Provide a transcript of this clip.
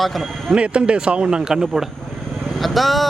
பார்க்கணும். இன்னும் எத்தனை டேஸ் ஆகும் நாங்கள் கண்ணு போட? அதான்.